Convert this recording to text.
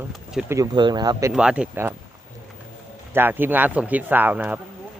ชุดประยุมเพลิงนะครับ เป็นวาเทคนะครับ จากทีมงานสมคิดซาวนะครับ